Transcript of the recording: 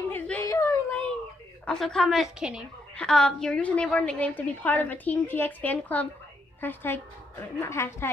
His video are lame. Also comment Just kidding. Your username or nickname to be part of a Team GX fan club. Hashtag, not hashtag.